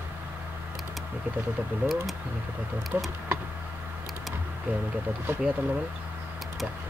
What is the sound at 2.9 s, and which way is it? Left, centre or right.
Speech, right.